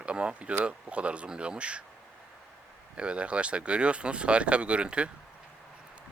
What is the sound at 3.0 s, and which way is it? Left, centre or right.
Speech, centre.